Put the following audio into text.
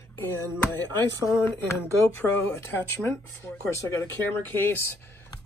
And my iPhone and GoPro attachment. Of course, I got a camera case.